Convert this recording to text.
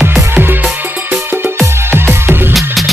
(no speech)